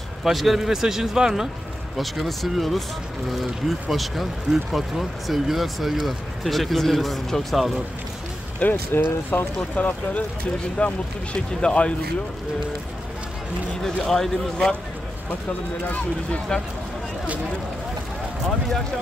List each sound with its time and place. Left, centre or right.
0.2 s speech: centre
8.6 s speech: left
8.9 s speech: left
9.8 s speech: left
14.0 s speech: centre